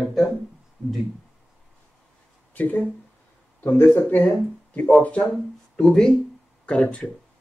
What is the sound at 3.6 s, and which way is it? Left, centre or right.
Speech, left.